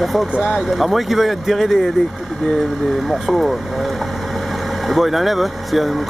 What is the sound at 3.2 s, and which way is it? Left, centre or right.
Speech, centre.